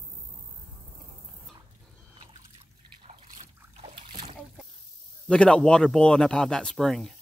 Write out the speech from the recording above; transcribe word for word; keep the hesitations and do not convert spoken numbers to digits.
Look at that water boiling up out of that spring.